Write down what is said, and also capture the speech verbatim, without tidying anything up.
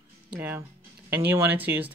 Yeah. And you wanted to use